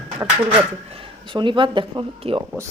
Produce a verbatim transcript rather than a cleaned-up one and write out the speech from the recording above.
আর ফুল বাজে। শনিবার দেখো কি অবস্থা।